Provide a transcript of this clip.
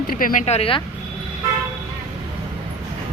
Payment ಅವ್ರಿಗೆ.